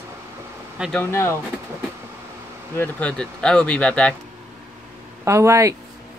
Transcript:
I don't know where to put it. I will be right back. Alright.